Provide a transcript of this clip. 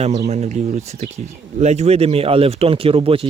Тремор у мене в лівій руці такий ледь видимий, але в тонкій роботі.